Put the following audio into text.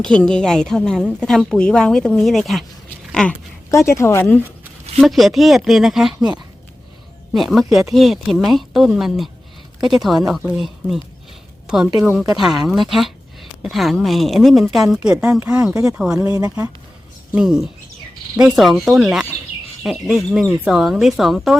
เข่งใหญ่ ๆ เท่านั้นก็ทำปุ๋ยวางไว้ตรงนี้เลยค่ะ อ่ะ ก็จะถอน มะเขือเทศเลยนะคะ เนี่ย มะเขือเทศเห็นไหมต้นมันเนี่ย ก็จะถอนออกเลยนี่ ถอนไปลงกระถางนะคะ กระถางใหม่ อันนี้เหมือนกันเกิดด้านข้างก็จะถอนเลยนะคะ นี่ ได้สองต้นละ ได้หนึ่งสองได้สองต้น